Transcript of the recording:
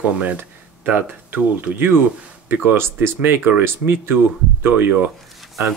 Recommend that tool to you, because this maker is Mitutoyo and